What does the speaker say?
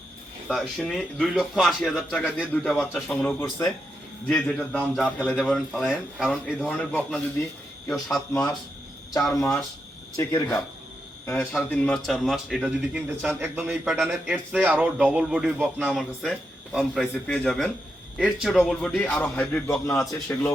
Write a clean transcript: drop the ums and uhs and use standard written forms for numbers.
তা শুনি 2,80,000 টাকা দিয়ে দুইটা বাচ্চা সংগ্রহ করছে। যে যেটার দাম যা ফেলাইতে পারেন ফেলায়েন, কারণ এই ধরনের বকনা যদি কেউ 7 মাস 4 মাস চেকের গাব, 3.5 মাস 4 মাস এটা যদি কিনতে চান, একদম এই প্যাটার্নের, এর চেয়ে আরো ডবল বডির বকনা আমার কাছে কম প্রাইসে পেয়ে যাবেন। এর চেয়ে ডবল বডি আরো হাইব্রিড বকনা আছে, সেগুলো।